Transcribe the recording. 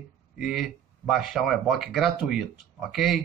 e baixar um e-book gratuito, ok?